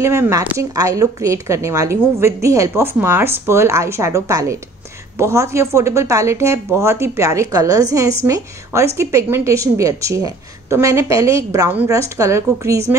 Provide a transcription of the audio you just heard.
मैं matching I look create करने वाली हूँ with the help of Mars Pearl eye shadow palette. बहुत ही अफोर्डेबल पैलेट है, बहुत ही प्यारे कलर्स हैं इसमें और इसकी पिगमेंटेशन भी अच्छी है। तो मैंने पहले एक brown rust colour को क्रीज में